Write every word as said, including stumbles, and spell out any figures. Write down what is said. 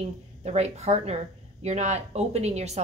The right partner. You're not opening yourself.